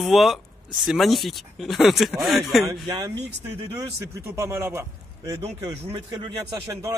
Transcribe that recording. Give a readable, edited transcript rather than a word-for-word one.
Voit, c'est magnifique. Ouais, il y a un mix des deux, c'est plutôt pas mal à voir. Et donc, je vous mettrai le lien de sa chaîne dans la